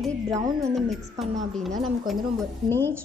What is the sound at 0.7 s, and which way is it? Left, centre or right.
A woman's voice, centre.